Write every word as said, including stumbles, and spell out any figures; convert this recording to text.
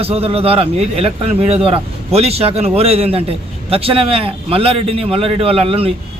సోదరుల ద్వారా, మీ electronic media ద్వారా పోలీస్ శాఖను కోరేది ఏంటంటే, తక్షణమే మల్లారెడ్డిని, మల్లారెడ్డి వాళ్ళ అల్లుని.